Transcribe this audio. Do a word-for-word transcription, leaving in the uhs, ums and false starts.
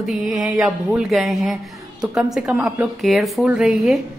दिए हैं या भूल गए हैं, तो कम से कम आप लोग केयरफुल रहिए।